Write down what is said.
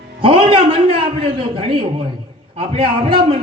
હોના મનને આપણે જો ધણી હોય, આપણે આપણા મન.